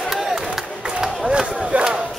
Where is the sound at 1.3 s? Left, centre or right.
Right.